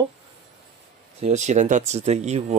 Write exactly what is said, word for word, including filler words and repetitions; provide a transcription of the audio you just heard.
这游戏难道值得一玩？